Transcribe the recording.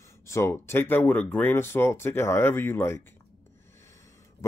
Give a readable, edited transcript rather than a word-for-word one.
So take that with a grain of salt. Take it however you like.